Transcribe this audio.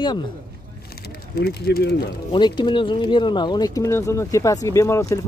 12 ga berilmadi. 12 million so'mga berilmadi. 12 million so'mdan tepasiga bemalol telefon.